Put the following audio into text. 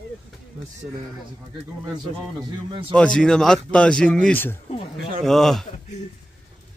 السلام. جينا مع الطاجين نيشان.